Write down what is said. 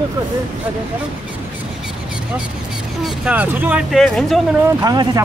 것 같아? 다 괜찮아? 어? 자, 조종할 때 왼손으로는 방아쇠 잡.